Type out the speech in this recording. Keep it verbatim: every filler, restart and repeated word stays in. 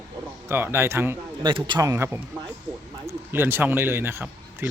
ก็ได้ทั้งได้ทุกช่องครับผม เลื่อนช่องได้เลยนะครับที่